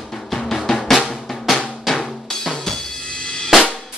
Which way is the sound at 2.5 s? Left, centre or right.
Centre.